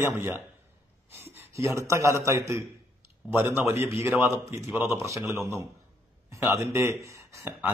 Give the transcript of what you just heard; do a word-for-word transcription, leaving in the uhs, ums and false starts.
വയ്യ, ഈ അടുത്ത കാലത്തായിട്ട് വരുന്ന വലിയ ഭീകരവാദ തീവ്രവാദ പ്രശ്നങ്ങളിലൊന്നും അതിന്റെ.